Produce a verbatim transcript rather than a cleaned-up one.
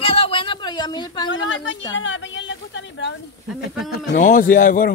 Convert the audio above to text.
Quedó bueno, pero yo a mí el pan no me gusta. Los albañiles les gusta mi brownie. A mí el pan no me gusta. No, sí, ya se fueron.